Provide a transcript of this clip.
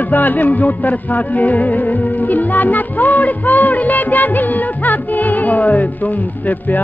जालिम यूं तरसा के, चिल्लाना छोड़ छोड़ ले जा दिल उठा के। हाय तुमसे प्यार।